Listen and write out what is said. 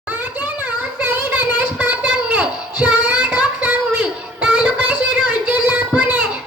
माझे नाव सई गणेश पाचंगे, शाळा ढोकसांगवी, तालुका शिरूर, जिल्हा पुणे.